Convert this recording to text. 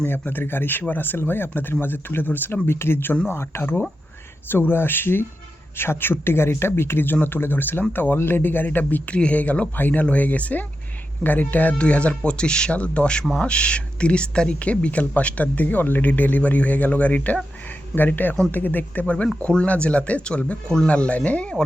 আমি আপনাদের গাড়ি সেবা রাসেল ভাই আপনাদের মাঝে তুলে ধরেছিলাম বিক্রির জন্য 188467 গাড়িটা বিক্রির জন্য তুলে ধরেছিলাম। তা অলরেডি গাড়িটা বিক্রি হয়ে গেল, ফাইনাল হয়ে গেছে। গাড়িটা 2025 সাল 10 মাস 30 তারিখে বিকাল 5টার দিকে অলরেডি ডেলিভারি হয়ে গেল গাড়িটা। গাড়িটা এখন থেকে দেখতে পারবেন খুলনা জেলাতে চলবে, খুলনার লাইনে।